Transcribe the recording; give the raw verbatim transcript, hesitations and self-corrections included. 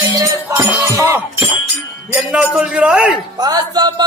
ஆ, என்ன சொல்கிறாய்? பாசமா.